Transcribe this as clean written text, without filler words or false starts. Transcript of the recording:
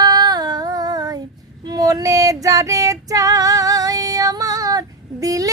মনে যারে চাই আমার দিলে।